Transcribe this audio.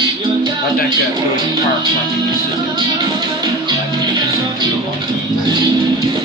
Not that good, so it's park like you can sit there. Like, you can do a lot of.